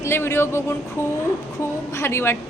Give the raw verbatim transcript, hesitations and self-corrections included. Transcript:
Video बघून खूप खूप भारी वाटतं.